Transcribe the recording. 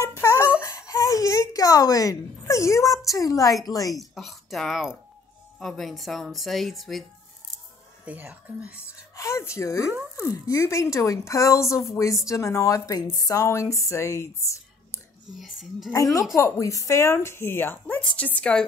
Pearl. How you going? What are you up to lately? Oh, Darl, I've been sowing seeds with the Alchemist. Have you? You've been doing pearls of wisdom and I've been sowing seeds. Yes, indeed. And look what we found here. Let's just go.